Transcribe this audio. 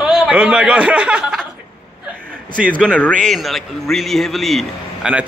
Oh my god. See, it's gonna rain like really heavily. And I